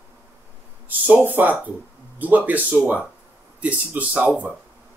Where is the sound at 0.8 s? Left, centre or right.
Right.